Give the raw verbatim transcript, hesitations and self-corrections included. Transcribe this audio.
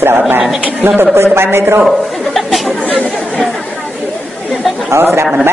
ស្ដាប់អត់បាននោះទៅអង្គុយក្បែរមីក្រូអូស្ដាប់មិនបាន។